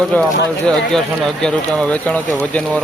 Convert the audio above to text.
આ માલ છે 1111 રૂપિયામાં વેચાણો છે, વજનવાળો.